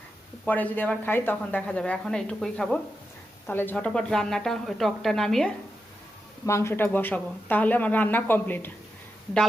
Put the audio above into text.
পরে যদি আবার খাই তখন দেখা যাবে, এখন এইটুকুই খাবো। তাহলে ঝটপট রান্নাটা, ওই টকটা নামিয়ে মাংসটা বসাবো, তাহলে আমার রান্না কমপ্লিট। ডাল।